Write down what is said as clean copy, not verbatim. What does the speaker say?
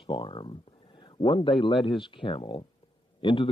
Farm, one day led his camel into the